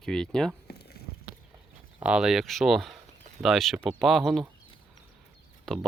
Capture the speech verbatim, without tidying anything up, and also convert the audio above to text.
Квітня. Але якщо далі по пагону, то